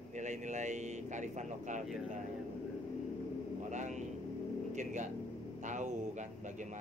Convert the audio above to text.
Nilai-nilai kearifan lokal kita. Orang mungkin nggak tahu kan bagaimana.